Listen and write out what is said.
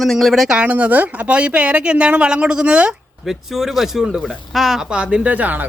നിങ്ങളിവിടെ കാണുന്നത്. അപ്പോൾ ഈ പേരൊക്കെ എന്താണ് വളം കൊടുക്കുന്നത്? വെച്ചൂര് പശു ഉണ്ട് ഇവിടെ. അപ്പൊ അതിന്റെ ചാണകം.